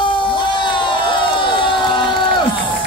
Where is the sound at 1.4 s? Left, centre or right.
Left.